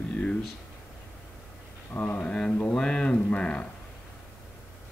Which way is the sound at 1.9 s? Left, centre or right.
Left.